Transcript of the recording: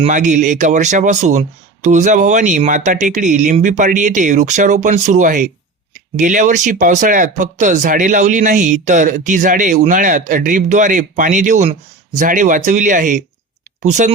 मागील एका वर्षापासून तुळजाभवानी माता टेकडी लिंबीपारडी येथे वृक्षारोपण सुरू आहे. गेल्या वर्षी पावसाळ्यात फक्त झाडे लावली नाही, तर ती झाडे उन्हाळ्यात ड्रीपद्वारे पाणी देऊन झाडे वाचविली आहे. पुसद.